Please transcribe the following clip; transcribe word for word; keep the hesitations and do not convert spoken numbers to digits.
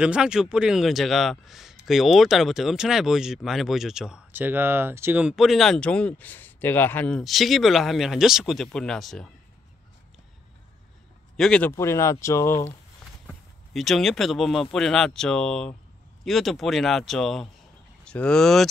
여름상추 뿌리는 건 제가 거의 오월 달부터 엄청나게 보여주, 많이 보여줬죠. 제가 지금 뿌리난 종, 내가 한 시기별로 하면 한 여섯 군데 뿌려놨어요. 여기도 뿌려놨죠. 이쪽 옆에도 보면 뿌려놨죠. 이것도 뿌려놨죠. 저.